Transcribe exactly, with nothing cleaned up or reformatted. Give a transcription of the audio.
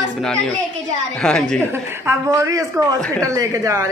बनानी हो। लेके जा रहे। हाँ जी। अब बोल रही है, इसको हॉस्पिटल लेके जा रहे।